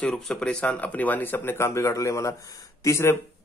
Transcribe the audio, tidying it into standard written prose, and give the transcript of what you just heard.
रूप से परेशान, अपनी वाणी से अपने काम बिगाड़ लेने वाला। तीसरे।